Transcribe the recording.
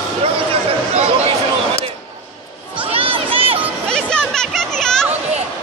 Çok iyisin oğlum, hadi. Hadi Canberk, hadi ya.